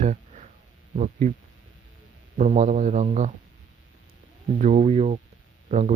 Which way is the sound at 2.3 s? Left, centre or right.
Right.